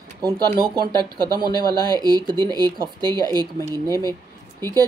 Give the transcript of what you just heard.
तो उनका no contact ख़त्म होने वाला है एक दिन, एक हफ्ते या एक महीने में, ठीक है।